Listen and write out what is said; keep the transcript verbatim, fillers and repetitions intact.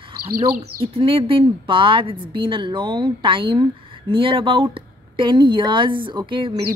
हम लोग इतने दिन बाद, it's been a long time, near about ten years, okay. मेरी।